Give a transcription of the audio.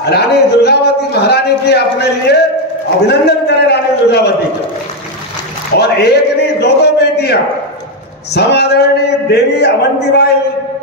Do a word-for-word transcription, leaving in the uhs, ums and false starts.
रानी दुर्गावती महारानी के अपने लिए अभिनंदन करें रानी दुर्गावती का। और एक नहीं दो दो बेटियां समादरणीय देवी अवंतीबाई।